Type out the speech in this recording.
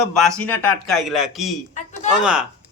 বাসি না টাটকা এগুলা কি? ও মা।